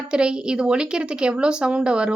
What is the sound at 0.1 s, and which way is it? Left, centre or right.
A woman's voice, centre.